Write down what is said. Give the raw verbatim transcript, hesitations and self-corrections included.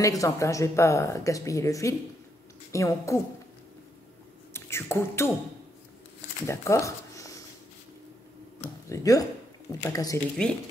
Exemple, hein, je ne vais pas gaspiller le fil. Et on coud. Tu couds tout. D'accord? Bon, c'est dur, ne pas casser l'aiguille.